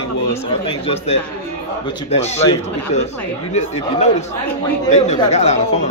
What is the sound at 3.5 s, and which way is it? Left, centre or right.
A man's voice, left.